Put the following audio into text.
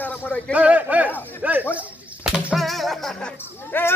ஏய், ஏய், ஏய்.